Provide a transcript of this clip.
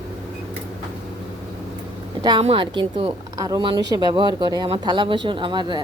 এটা আমার, কিন্তু আরও মানুষে ব্যবহার করে। আমার থালা বাসন, আমার।